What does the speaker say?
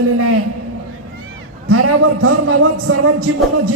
आहे. थरावर थर लावत सर्वांची मनं.